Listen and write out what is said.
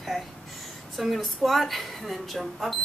Okay, so I'm going to squat and then jump up.